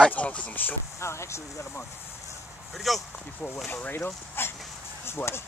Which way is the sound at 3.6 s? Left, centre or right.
Left.